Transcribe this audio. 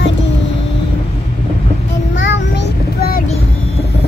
And Mommy Buddy.